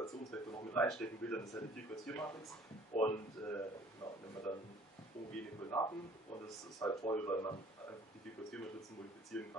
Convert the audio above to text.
Korrelationsvektor noch mit reinstecken will, dann ist halt die 4x4 Matrix und genau, nehmen wir dann homogene Koordinaten und das ist halt toll, weil man einfach die 4x4 Matrizen multiplizieren kann.